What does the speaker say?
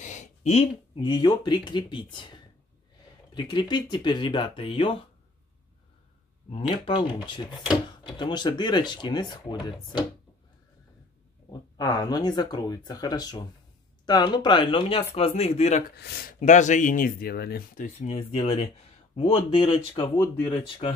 И ее прикрепить. Прикрепить теперь, ребята, ее не получится. Потому что дырочки не сходятся. Вот. А, оно не закроется, хорошо. Да, ну правильно, у меня сквозных дырок даже и не сделали. То есть у меня сделали вот дырочка, вот дырочка.